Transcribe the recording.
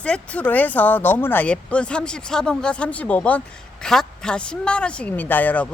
세트로 해서 너무나 예쁜 34번과 35번 각 다 10만원씩입니다, 여러분.